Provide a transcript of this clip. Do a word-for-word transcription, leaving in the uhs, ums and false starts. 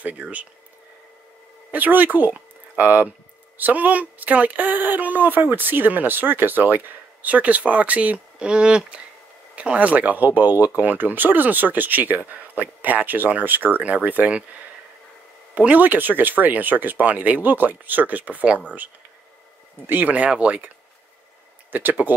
Figures. It's really cool. Um, some of them, it's kind of like, eh, I don't know if I would see them in a circus, though. Like, Circus Foxy, mm, kind of has like a hobo look going to him. So doesn't Circus Chica, like patches on her skirt and everything. But when you look at Circus Freddy and Circus Bonnie, they look like circus performers. They even have like the typical